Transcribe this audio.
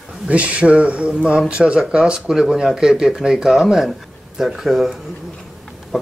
Když mám třeba zakázku nebo nějaký pěkný kámen, tak pak